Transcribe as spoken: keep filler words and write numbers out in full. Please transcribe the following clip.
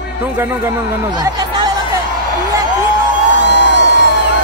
Nunca, nunca, nunca, nunca.